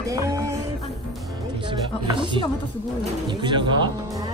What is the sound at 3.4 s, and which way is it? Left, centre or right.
Speech, right.